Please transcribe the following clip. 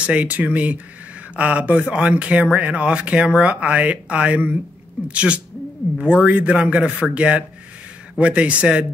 Say to me, both on camera and off camera. I'm just worried that I'm going to forget what they said.